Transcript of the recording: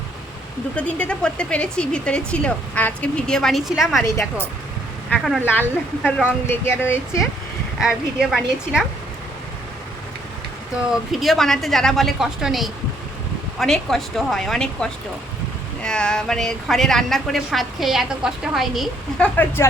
দুটো তিনটে তো পরতে পেরেছি, ভিতরে ছিল। আর আজকে ভিডিও বানিয়েছিলাম, আর এই দেখো এখনও লাল রং লেগে রয়েছে। ভিডিও বানিয়েছিলাম। তো ভিডিও বানাতে যারা বলে কষ্ট নেই, অনেক কষ্ট হয়, অনেক কষ্ট। মানে ঘরে রান্না করে ভাত খেয়ে এত কষ্ট হয়নি।